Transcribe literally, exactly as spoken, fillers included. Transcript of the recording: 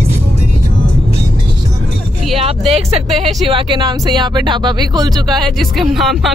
ये आप देख सकते हैं शिवा के नाम से यहाँ पे ढाबा भी खुल चुका है, जिसके मामा।